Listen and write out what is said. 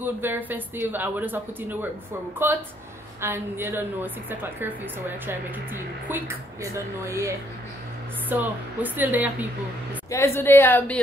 Good, very festive, and we just put in the work before we cut. And you done know, 6 o'clock curfew, so we try to make it in quick. You done know, yeah. So we're still there, people. Guys, we there.